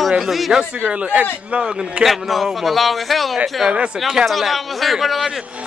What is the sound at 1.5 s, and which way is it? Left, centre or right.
Speech, centre.